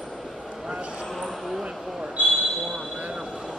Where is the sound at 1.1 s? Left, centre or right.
Centre.